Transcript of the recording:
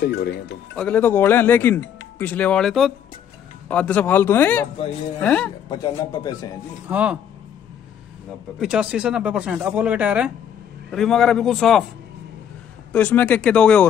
सही हो रहे हैं तो। अगले तो गोले हैं, लेकिन पिछले वाले तो आधे से फालतू हैं। 50-90 पैसे हैं जी। हाँ, 85 से 90% अपोलो के टायर है, रिम वगैरह बिल्कुल साफ। तो इसमें क्या क्या दोगे और?